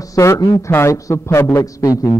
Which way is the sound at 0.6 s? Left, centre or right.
Left.